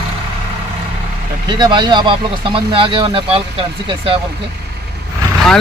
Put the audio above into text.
तो ठीक है भाई, अब आप लोग को समझ में आ गया नेपाल का करेंसी कैसे है बोल के।